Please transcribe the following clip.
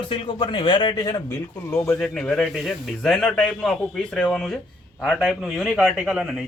Silk ઉપરની variety છે ને બિલકુલ લો બજેટની વેરાયટી છે. ડિઝાઇનર ટાઈપનું આખું પીસ રહેવાનું છે. આ ટાઈપનું યુનિક આર્ટિકલ અને.